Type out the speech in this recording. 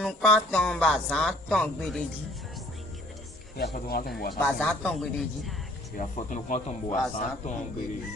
Nukún atɔn bɔ azǎn 3 gbe ɖ'é jí. Xwe 18 bɔ azǎn 3 gbe ɖ'é jí. Xwe 18 bɔ azǎn 3 gbe ɖ'é jí.